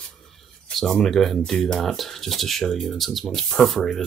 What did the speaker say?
So I'm going to go ahead and do that just to show you. And since one's perforated,